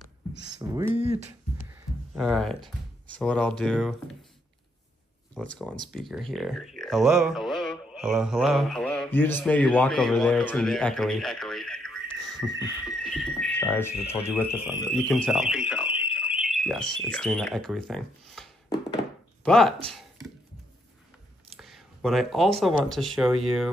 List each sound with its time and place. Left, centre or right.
0.6 s speech: centre
2.1 s speech: centre
5.3 s speech: centre
21.5 s speech: centre